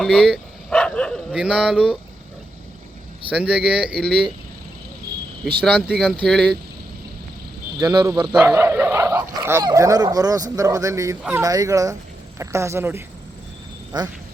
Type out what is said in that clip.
ಇಲ್ಲಿ ದಿನಾಲು ಸಂಜೆಗೆ ಇಲ್ಲಿ ವಿಶ್ರಾಂತಿಗೆ ಅಂತ ಹೇಳಿ ಜನರು ಬರ್ತಾರೆ. ಆ ಜನರು ಬರುವ ಸಂದರ್ಭದಲ್ಲಿ ಈ ನಾಯಿಗಳ ಅಟ್ಟಹಾಸ ನೋಡಿ.